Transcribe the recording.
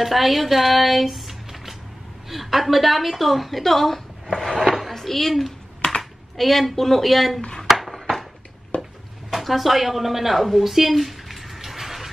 Tayo, guys. At madami to. Ito, oh. As in. Ayan, puno yan. Kaso ayoko naman na ubusin.